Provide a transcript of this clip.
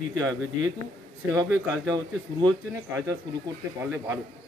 দিতে হবে, যেহেতু সেভাবে কাজটা হচ্ছে শুরু হচ্ছে না, কাজটা শুরু করতে পারলে ভালো।